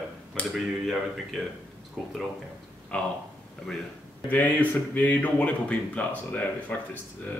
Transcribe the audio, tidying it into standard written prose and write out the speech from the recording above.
Men det blir ju jävligt mycket skoteråkning också. Ja, det blir det. Vi är ju dåliga på att pimpla, alltså, det är vi faktiskt.